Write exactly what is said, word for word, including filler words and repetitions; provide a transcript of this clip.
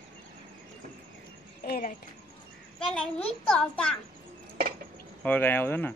ए right. पहले नहीं तो आता। और कहीं आवतो ना।